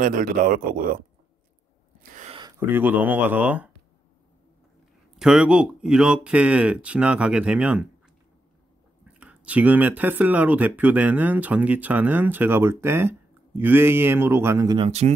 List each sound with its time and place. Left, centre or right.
0.0 s speech: right
2.1 s speech: centre
5.1 s speech: centre
9.0 s speech: centre